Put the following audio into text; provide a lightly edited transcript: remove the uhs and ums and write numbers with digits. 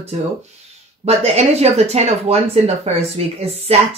But the energy of the Ten of Wands in the first week is